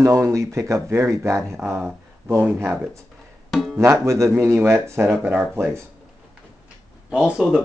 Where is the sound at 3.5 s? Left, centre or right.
Centre.